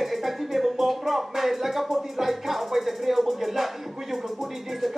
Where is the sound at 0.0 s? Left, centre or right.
Centre.